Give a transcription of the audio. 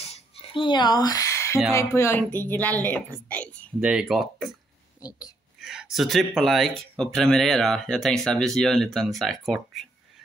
Ja, jag tänker på att jag inte gillar leverpastej. Det är gott. Nej. Så tryck på like och prenumerera. Jag tänkte så här, vi gör en liten så här kort.